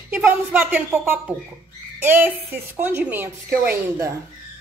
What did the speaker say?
E vamos batendo pouco a pouco. Esses condimentos que eu ainda